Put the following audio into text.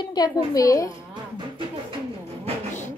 Não quer comer? Não fica assim, não.